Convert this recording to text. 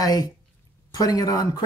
putting it on